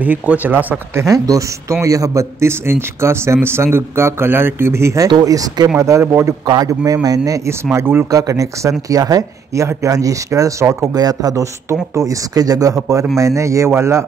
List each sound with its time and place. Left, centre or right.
0.0 s speech: centre
1.0 s a man's voice: right
5.0 s a man's voice: right
6.4 s speech: right
7.7 s speech: right
8.1 s speech: right
11.0 s a man's voice: right